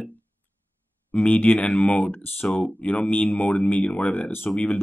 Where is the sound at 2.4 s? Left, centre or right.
Centre.